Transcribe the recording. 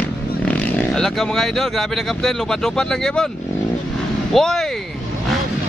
Ala ka mga idol, grabe na kapten, lupad-lupad lang gibon. Woy!